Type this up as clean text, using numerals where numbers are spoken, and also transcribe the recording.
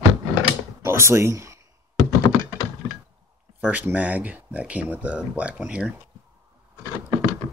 Mostly first mag that came with the black one here.